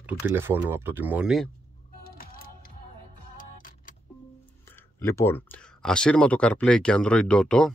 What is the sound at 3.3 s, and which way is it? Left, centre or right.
Vehicle, left.